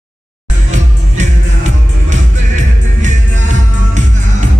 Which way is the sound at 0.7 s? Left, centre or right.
Right.